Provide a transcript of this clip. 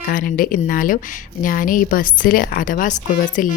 എന്നാലും ഞാൻ ഈ ബസ്സിൽ അഥവാ സ്കൂൾ ബസ്.